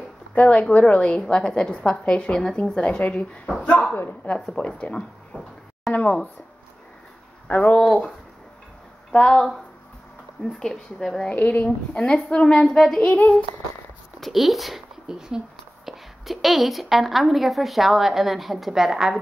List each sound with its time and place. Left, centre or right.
0.3 s a woman's voice: left
3.9 s speech: left
7.4 s speech: left
7.7 s speech: centre
9.1 s a woman's voice: centre
11.2 s speech: left
12.0 s a woman's voice: centre
12.6 s speech: centre
13.0 s speech: left
14.2 s speech: centre